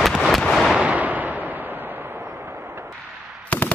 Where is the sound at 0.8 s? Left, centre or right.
Right.